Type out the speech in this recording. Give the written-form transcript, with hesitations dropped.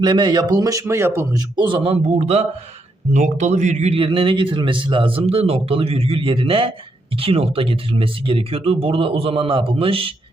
Yapılmış mı? Yapılmış. O zaman burada noktalı virgül yerine ne getirilmesi lazımdı? Noktalı virgül yerine iki nokta getirilmesi gerekiyordu. Burada o zaman ne yapılmış?